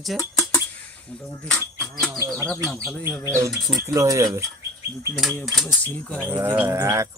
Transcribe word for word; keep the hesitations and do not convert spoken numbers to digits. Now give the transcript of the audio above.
মোটামুটি খারাপ না, ভালোই হবে। দু কিলো হয়ে যাবে। দু কিলো হয়ে যাবে, পুরো সিল করা। এই যে এক।